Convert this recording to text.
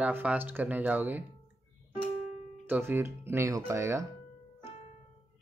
आप फास्ट करने जाओगे तो फिर नहीं हो पाएगा।